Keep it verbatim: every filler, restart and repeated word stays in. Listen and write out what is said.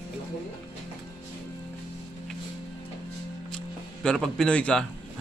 Pero pag Pinoy ka,